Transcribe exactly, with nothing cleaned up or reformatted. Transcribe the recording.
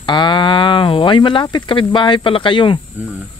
Ah, oh, ay malapit, kapitbahay pala kayo. Mm.